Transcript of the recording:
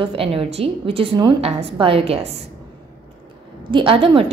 Of energy, which is known as biogas. The other